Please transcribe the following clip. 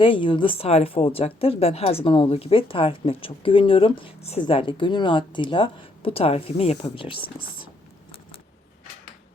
Yıldız tarifi olacaktır. Ben her zaman olduğu gibi tarifime çok güveniyorum. Sizler de gönül rahatlığıyla bu tarifimi yapabilirsiniz.